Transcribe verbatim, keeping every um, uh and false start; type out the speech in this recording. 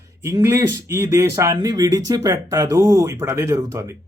English ఈ దేశాన్ని విడిచిపెట్టదు. ఇప్పుడు అదే జరుగుతోంది.